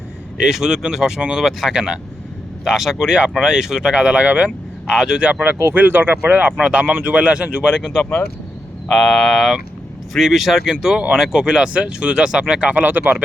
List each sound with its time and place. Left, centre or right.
0.3 s speech: centre
2.6 s speech: centre
4.9 s speech: centre
5.3 s speech: right
6.6 s speech: centre
7.8 s speech: centre
8.9 s speech: centre; by 13.2 s right